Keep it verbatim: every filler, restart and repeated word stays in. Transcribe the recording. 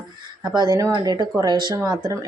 അപ്പോൾ അതിന് വേണ്ടിയിട്ട് കുറേശ്ശെ മാത്രം.